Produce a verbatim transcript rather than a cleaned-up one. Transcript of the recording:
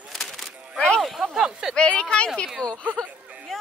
Very, Oh, come, come, sit. Very kind people.